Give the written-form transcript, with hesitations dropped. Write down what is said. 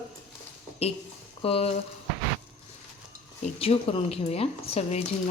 एकजीव करून घेऊया सगळे. झिंगा.